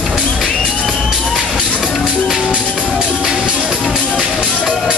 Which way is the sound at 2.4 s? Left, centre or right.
Right.